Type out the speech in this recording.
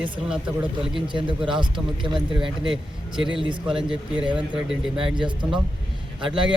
కేసులంతా కూడా తొలగించేందుకు రాష్ట్ర ముఖ్యమంత్రి వెంటనే చర్యలు తీసుకోవాలని చెప్పి రేవంత్ రెడ్డిని డిమాండ్ చేస్తున్నాం. అట్లాగే.